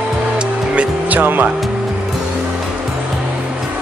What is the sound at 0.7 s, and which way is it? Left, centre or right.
Music, right.